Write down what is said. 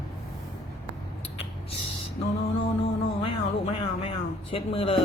No no no no no ไม่เอาลูกไม่เอาไม่เอา เช็ดมือเลย